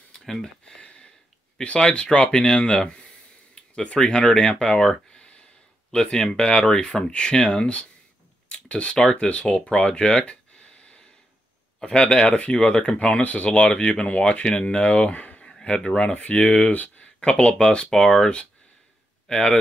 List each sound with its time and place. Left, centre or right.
0.2 s speech: centre
2.3 s speech: centre
5.1 s a sound: left
6.1 s speech: centre
8.5 s a sound: left
8.9 s speech: centre
10.2 s a sound: left
11.8 s speech: left
12.3 s speech: left
13.2 s speech: left
13.5 s speech: left
15.4 s speech: left
16.2 s speech: left
17.2 s speech: left